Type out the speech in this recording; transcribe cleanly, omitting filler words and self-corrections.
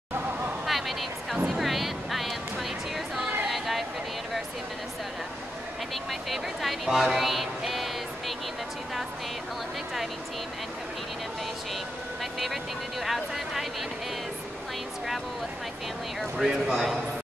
Hi, my name is Kelci Bryant. I am 22 years old and I dive for the University of Minnesota. I think my favorite diving memory is making the 2008 Olympic diving team and competing in Beijing. My favorite thing to do outside of diving is playing Scrabble with my family or words 3 and 5. with friends.